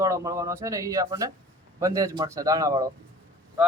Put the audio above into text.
વાળો મળવાનો છે ને એ આપણને બંધેજ મળશે દાણાવાળો. તો.